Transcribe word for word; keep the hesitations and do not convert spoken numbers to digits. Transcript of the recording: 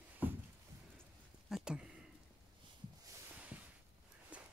Attends.